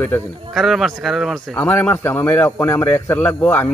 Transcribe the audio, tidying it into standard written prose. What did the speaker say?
হইতাছি না। কারারে মারছে, কারারে মারছে? আমারে মারছে, আমার মেয়েরা ওখানে আমার এক্সরে লাগবো আমি।